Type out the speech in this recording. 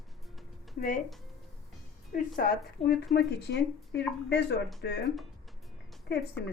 Ve 3 saat uyutmak için bir bez örttüğüm tepsimize.